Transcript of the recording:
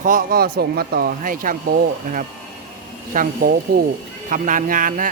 เคาะก็ส่งมาต่อให้ช่างโป๊นะครับ ช่างโป๊ผู้ทำนานงานนะฮะ